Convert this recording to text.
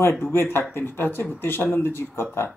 ডুবে থাকতেন। এটা হচ্ছে ভূতেশানন্দজির কথা।